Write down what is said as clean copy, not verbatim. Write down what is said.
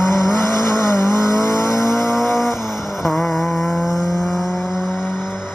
(no speech)